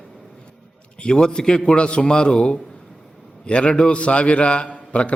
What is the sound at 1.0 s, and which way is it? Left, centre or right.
A man's voice, left.